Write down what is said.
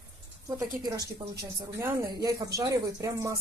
Вот такие пирожки получаются румяные. Я их обжариваю прям.